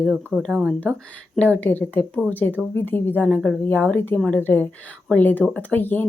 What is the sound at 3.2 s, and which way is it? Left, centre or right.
Speech, centre.